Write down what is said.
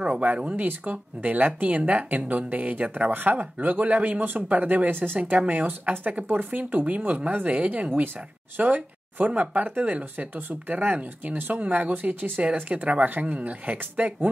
robar un disco de la tienda en donde ella trabajaba. Luego la vimos un par de veces en cameos hasta que por fin tuvimos más de ella en Wizard. Zoe forma parte de los Setos Subterráneos, quienes son magos y hechiceras que trabajan en el Hextech, un